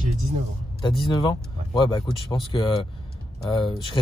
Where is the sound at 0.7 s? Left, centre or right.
Centre.